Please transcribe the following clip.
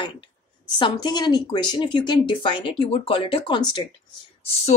Something in an equation, if you can define it, you would call it a constant. So